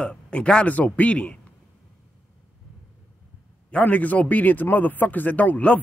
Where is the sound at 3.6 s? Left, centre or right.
Left.